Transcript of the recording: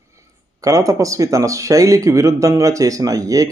కళాతపస్వి తన శైలికి విరుద్ధంగా చేసిన.